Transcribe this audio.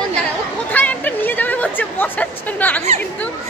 ও কোথায় একটা নিয়ে যাবে বলছে বসার জন্য, আমি কিন্তু।